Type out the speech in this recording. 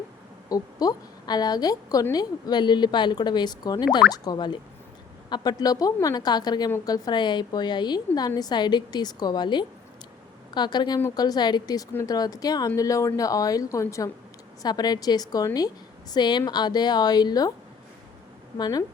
ఉప్పు, అలాగే కొన్ని వెల్లుల్లిపాయలు కూడా వేసుకొని దంచుకోవాలి. అప్పట్లోపు మన కాకరకాయ ముక్కలు ఫ్రై అయిపోయాయి. దాన్ని సైడ్కి తీసుకోవాలి. కాకరకాయ ముక్కలు సైడ్కి తీసుకున్న తర్వాతకి అందులో ఉండే ఆయిల్ కొంచెం సపరేట్ చేసుకొని సేమ్ అదే ఆయిల్లో మనం.